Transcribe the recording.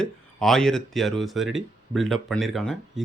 1060 சதுரடி பில்டப் பண்ணியிருக்காங்க.